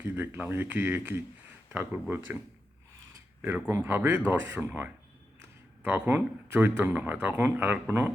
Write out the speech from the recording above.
কি দেখলাম, এ কি এ কি, ঠাকুর বলছেন। এরকমভাবে দর্শন হয়, তখন চৈতন্য হয়, তখন আর কোনো।